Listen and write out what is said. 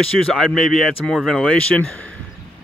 Issues, I'd maybe add some more ventilation.